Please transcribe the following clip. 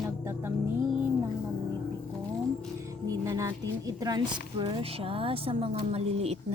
Nagtatanim ng Magnificum. Need na natin i-transfer siya sa mga maliliit na.